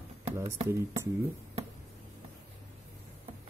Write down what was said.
Plus 32.